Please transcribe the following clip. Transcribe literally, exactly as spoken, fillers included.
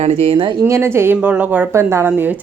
ചെയ്യുന്നത്. ഇങ്ങനെ ചെയ്യുമ്പോൾ ഉള്ള കുഴപ്പം എന്താണെന്ന് ചോദിച്ചാൽ.